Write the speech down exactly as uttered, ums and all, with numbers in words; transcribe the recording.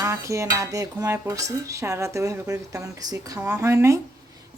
না খেয়ে না দিয়ে ঘুমায় পড়ছি। সারা রাতে ওইভাবে করে তেমন কিছুই খাওয়া হয় নাই।